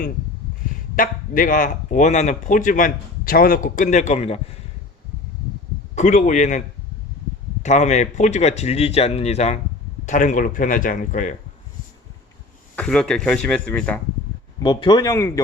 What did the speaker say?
딱 내가 원하는 포즈만 잡아놓고 끝낼 겁니다. 그러고 얘는 다음에 포즈가 질리지 않는 이상 다른 걸로 변하지 않을 거예요. 그렇게 결심했습니다. 뭐 변형.